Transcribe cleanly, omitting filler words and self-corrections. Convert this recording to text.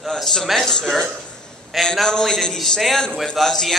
semester. And not only did he stand with us, he